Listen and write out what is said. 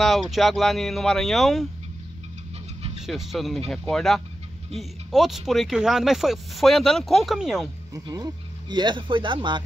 O Thiago lá no Maranhão. Se eu não me recordar. E outros por aí que eu já ando, mas foi andando com o caminhão. Uhum. E essa foi da máquina.